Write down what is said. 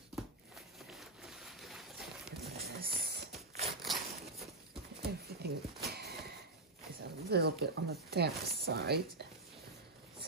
This. Everything is a little bit on the damp side.